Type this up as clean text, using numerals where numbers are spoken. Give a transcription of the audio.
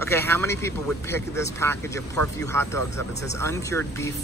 Okay, how many people would pick this package of Parkview hot dogs up? It says uncured beef